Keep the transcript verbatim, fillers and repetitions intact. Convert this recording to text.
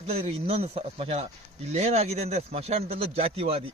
ಇನ್ನೊಂದು ಸ- ಸ್ಮಶಾನ. ಇಲ್ಲೇನಾಗಿದೆ ಅಂದ್ರೆ ಸ್ಮಶಾನದಲ್ಲೂ ಜಾತಿವಾದಿ.